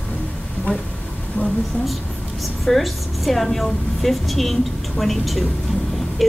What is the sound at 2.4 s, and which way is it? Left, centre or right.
A woman's voice, centre.